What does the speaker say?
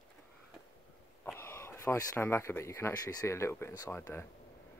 Oh, if I stand back a bit, you can actually see a little bit inside there.